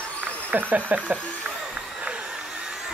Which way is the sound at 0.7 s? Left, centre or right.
Right.